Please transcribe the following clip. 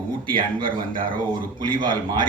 ஊட்டி அன்வர் வந்தாரோ, ஒரு புலிவால் மாறி.